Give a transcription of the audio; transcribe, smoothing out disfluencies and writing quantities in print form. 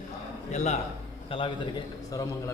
ಎಲ್ಲ ಕಲಾವಿದರಿಗೆ ಸರ್ವಮಂಗಳ.